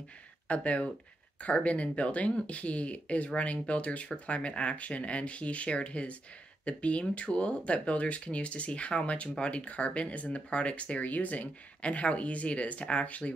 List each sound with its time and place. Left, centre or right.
0.5 s speech: left